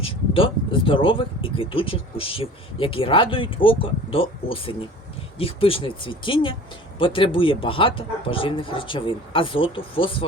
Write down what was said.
До здорових і квітучих кущів, які радують око до осені. Їх пишне цвітіння потребує багато поживних речовин – азоту, фосфору.